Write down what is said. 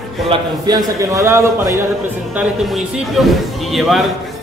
Por la confianza que nos ha dado para ir a representar este municipio y llevar